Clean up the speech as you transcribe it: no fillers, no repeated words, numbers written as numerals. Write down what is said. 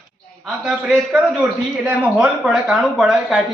આમ તમે પ્રેસ કરો જોરથી એટલે એમાં હોલ પડે, કાણું પડે, કાઢી.